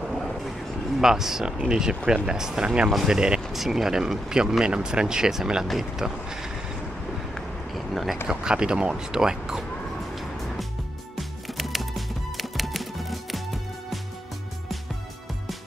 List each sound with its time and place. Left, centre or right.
0.9 s speech: centre
2.9 s speech: centre
3.2 s speech: centre
7.3 s a sound: centre
8.3 s speech: centre
11.1 s music: centre